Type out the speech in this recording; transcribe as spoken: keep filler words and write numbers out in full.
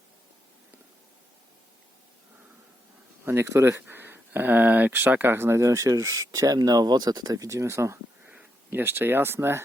Na niektórych krzakach znajdują się już ciemne owoce. Tutaj widzimy, są jeszcze jasne.